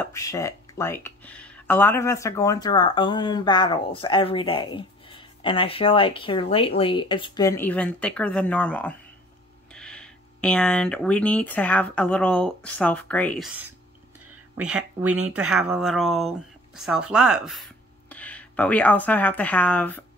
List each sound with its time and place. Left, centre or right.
0.0 s speech: centre
15.3 s speech: centre